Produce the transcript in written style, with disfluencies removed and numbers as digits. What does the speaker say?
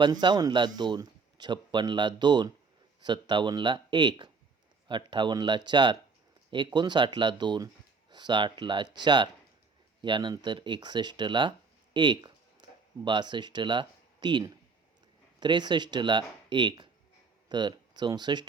55ला 2, 56ला 2, 57ला 1, 58ला 4, 59ला 2, 60ला 4, यानंतर 61ला 1, 62ला 3, 63ला 1, तर 64.